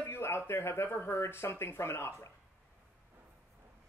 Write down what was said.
Of you out there have ever heard something from an opera?